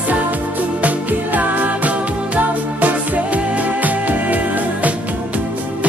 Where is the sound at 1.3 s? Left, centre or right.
Right.